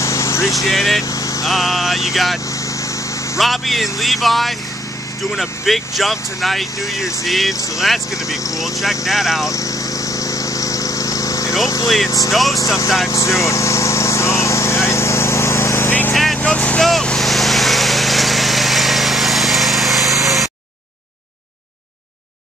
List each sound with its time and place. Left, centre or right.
0.0 s vehicle: left
0.7 s speech: centre
1.0 s vehicle: left
1.4 s speech: centre
9.5 s a sound: left
12.3 s speech: centre
13.1 s lawn mower: left
15.9 s vehicle: left; by 20.4 s centre